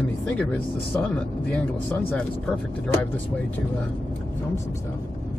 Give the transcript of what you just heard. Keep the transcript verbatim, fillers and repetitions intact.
Me think of it, is the sun, the angle of sunset is perfect to drive this way to uh, film some stuff.